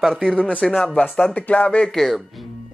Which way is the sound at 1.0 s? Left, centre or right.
Left.